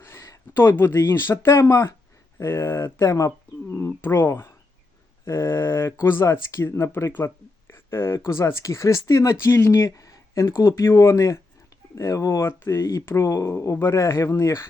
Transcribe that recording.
То буде інша тема. Тема про козацькі, наприклад, козацькі хрести натільні, енколопіони, от, і про обереги в них.